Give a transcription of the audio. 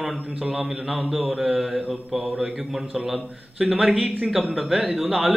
சொல்லலாம், இல்லைன்னா வந்து ஒரு எக்யூப்மெண்ட் சொல்லலாம். ஸோ இந்த மாதிரி ஹீட் சிங்க் அப்படின்றத இது வந்து